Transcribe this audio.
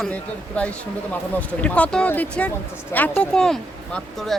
নেটের প্রাইস শুনলে তো মাথা নষ্ট হবে। এটা কত দিচ্ছেন? এত কম? মাত্র।